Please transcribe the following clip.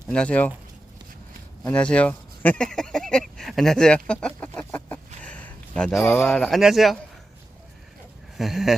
안녕하세요. 안녕하세요. 안녕하세요. 나 잡아봐라. 안녕하세요.